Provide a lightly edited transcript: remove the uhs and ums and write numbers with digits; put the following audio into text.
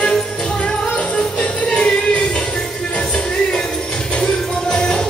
Hayatım benim, tek bir resmim, gül bana.